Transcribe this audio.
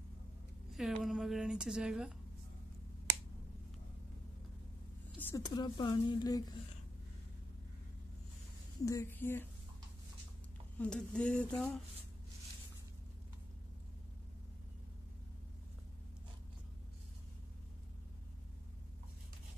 फिर वगैरह नीचे जाएगा। इसे थोड़ा पानी लेकर देखिए तो दे देता हूँ।